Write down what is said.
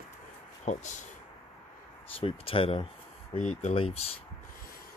Hot sweet potato. We eat the leaves.